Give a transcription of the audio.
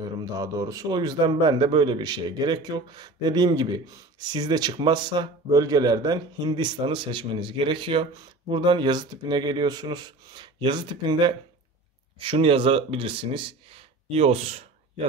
Daha doğrusu. O yüzden ben de böyle bir şeye gerek yok. Dediğim gibi sizde çıkmazsa bölgelerden Hindistan'ı seçmeniz gerekiyor. Buradan yazı tipine geliyorsunuz. Yazı tipinde şunu yazabilirsiniz. iOS.